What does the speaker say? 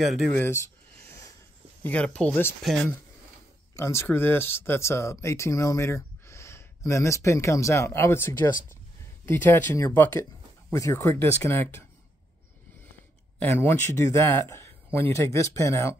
Got to do is you got to pull this pin, unscrew this. That's a 18 millimeter, and then this pin comes out. I would suggest detaching your bucket with your quick disconnect. And once you do that, when you take this pin out,